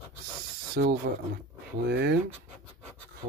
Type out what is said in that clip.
Silver and a plain.